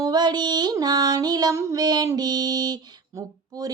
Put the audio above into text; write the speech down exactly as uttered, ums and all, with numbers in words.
மூவடி நானிலம் வேண்டி முப்புரி.